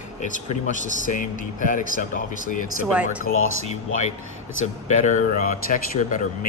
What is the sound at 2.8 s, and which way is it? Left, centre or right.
Speech, centre.